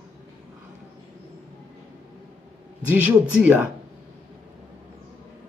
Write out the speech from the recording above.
Di jodi a.